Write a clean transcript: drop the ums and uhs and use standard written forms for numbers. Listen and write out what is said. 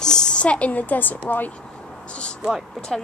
Set in the desert, right? Just like pretend.